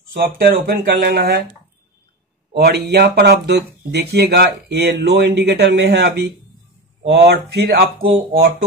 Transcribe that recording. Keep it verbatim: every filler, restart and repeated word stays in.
Software open कर लेना है और यहाँ पर आप देखिएगा ये लो इंडिकेटर में है अभी। और फिर आपको ऑटो।